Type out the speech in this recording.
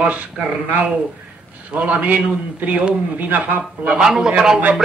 Carnal, solament un triomf inefable. Demano la paraula.